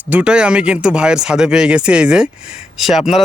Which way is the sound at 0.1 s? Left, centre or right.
Centre.